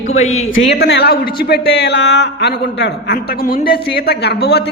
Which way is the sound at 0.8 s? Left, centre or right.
Left.